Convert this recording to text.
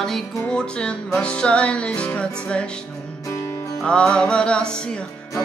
Nie gut in Wahrscheinlichkeitsrechnung, aber das hier.